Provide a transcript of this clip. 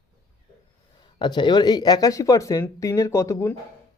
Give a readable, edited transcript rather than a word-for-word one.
আচ্ছা, এবার এই 81% 3-এর কত গুণ?